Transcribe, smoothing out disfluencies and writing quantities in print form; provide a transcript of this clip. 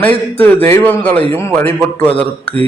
அனைத்து தெய்வங்களையும் வழிபட்டுவதற்கு.